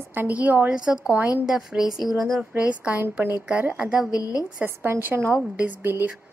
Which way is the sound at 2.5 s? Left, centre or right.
Right.